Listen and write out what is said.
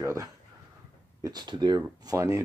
Other. It's to their financial.